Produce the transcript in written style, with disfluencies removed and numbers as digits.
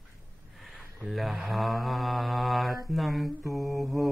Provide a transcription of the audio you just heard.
Lahat ng tuhod.